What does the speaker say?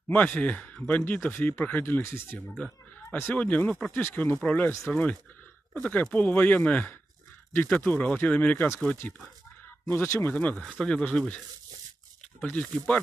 Мафии, бандитов и правоохранительных систем. Да? А сегодня, ну, практически он управляет страной, ну, такая полувоенная диктатура латиноамериканского типа. Ну, зачем это надо? В стране должны быть политические партии.